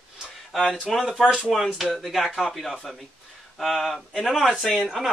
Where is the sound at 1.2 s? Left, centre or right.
Centre.